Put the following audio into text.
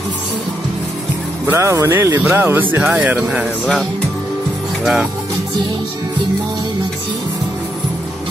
برافو نيلي، برافو. بس هاي هاي، برافو برافو.